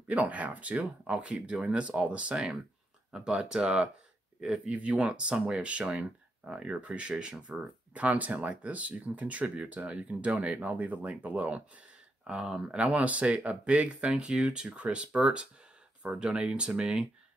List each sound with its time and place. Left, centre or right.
0.1 s speech: right